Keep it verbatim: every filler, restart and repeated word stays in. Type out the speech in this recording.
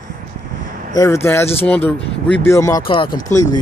Everything. I just wanted to rebuild my car completely.